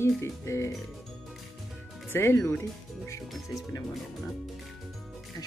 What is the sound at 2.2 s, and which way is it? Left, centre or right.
Speech, left.